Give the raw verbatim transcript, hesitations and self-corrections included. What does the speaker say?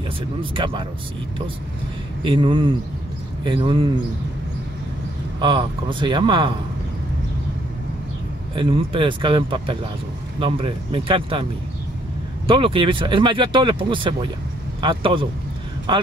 En unos camaroncitos, en un, en un, ah, ¿cómo se llama? En un pescado empapelado. No, hombre, me encanta a mí. Todo lo que lleve, es más, yo a todo le pongo cebolla. A todo.